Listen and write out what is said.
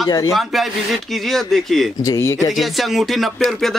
जा रही है। दुकान पे आए विजिट कीजिए, देखिए। जी, ये क्या देखिए, ऐसे अंगूठी 90 रुपये।